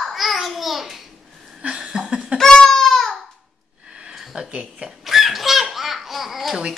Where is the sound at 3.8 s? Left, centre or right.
Centre.